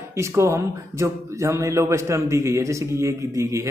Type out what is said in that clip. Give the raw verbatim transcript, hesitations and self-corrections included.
इसको हम जो हमें लोवेस्ट टर्म दी गई है, जैसे कि ये दी गई है।